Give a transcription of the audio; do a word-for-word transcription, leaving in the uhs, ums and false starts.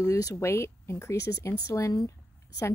Lose weight, increases insulin